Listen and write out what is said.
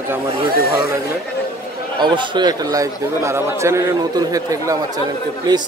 আমার ভিডিওটি ভালো লাগলে অবশ্যই একটা লাইক দেবেন, আর আমার চ্যানেলে নতুন হয়ে থাকলে আমার চ্যানেলটি প্লিজ।